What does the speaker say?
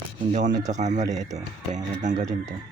Kung hindi ako nagkakamali, ito, kaya tanggalin to.